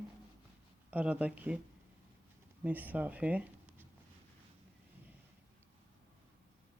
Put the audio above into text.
Aradaki mesafe.